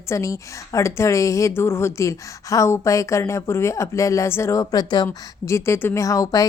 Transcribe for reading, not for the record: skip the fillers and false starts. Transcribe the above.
अडचणी अडथळे हे दूर होतील. हा उपाय करण्यापूर्वी आपल्याला सर्वप्रथम जिथे तुम्ही हा उपाय